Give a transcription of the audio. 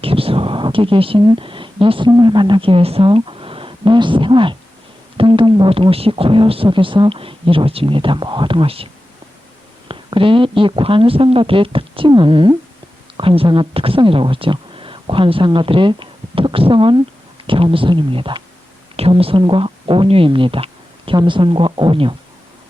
깊숙이 계신 예수님을 만나기 위해서 내 생활 등등 모든 것이 고요 속에서 이루어집니다. 모든 것이. 그래 이 관상가들의 특징은, 관상가 특성이라고 하죠. 관상가들의 특성은 겸손입니다. 겸손과 온유입니다. 겸손과 온유.